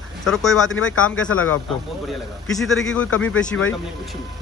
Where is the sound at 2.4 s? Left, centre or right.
Centre.